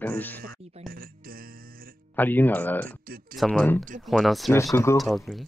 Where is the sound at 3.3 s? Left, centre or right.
Centre.